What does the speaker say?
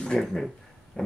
Керек мен.